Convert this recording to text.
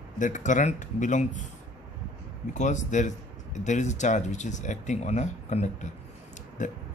That current belongs because there is a charge which is acting on a conductor. The